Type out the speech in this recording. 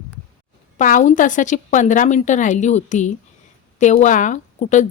पाऊण तासाची 15 मिनटं राहिली होती तेव्हा कुठं.